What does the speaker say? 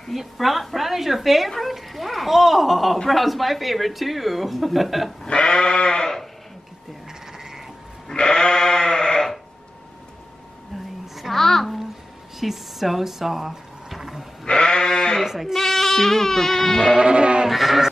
Yeah, brown is your favorite? Yes. Oh, brown's my favorite too. Look at there. Nice. Soft. She's so soft. She's like super. Yeah, she's.